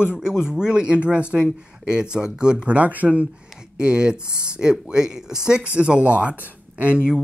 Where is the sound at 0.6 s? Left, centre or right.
Centre.